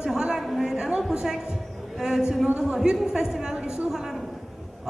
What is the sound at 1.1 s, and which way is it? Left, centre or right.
Speech, centre.